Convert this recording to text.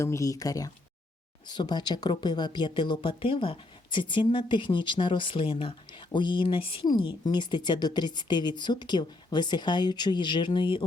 Лікаря. Собача кропива п'ятилопатева – це цінна технічна рослина. У її насінні міститься до 30% висихаючої жирної.